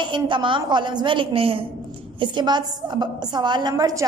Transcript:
इन तमाम कॉलम्स में लिखने हैं। इसके बाद सवाल नंबर 4।